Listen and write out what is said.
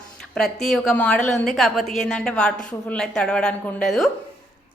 ప్రతి ఒక్క మోడల్ ఉంది. కాకపోతే ఏంటంటే వాటర్ ప్రూఫ్లు అయితే తడవడానికి ఉండదు.